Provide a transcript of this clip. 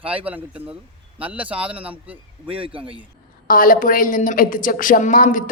കായ്ഫലം കിട്ടുന്നതും നല്ല സാധനം നമുക്ക് ഉപയോഗിക്കാൻ കഴിയും. ആലപ്പുഴയിൽ നിന്നും എത്തിച്ച ഷമ്മാം.